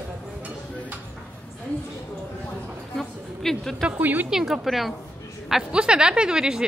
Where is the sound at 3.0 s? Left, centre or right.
Centre.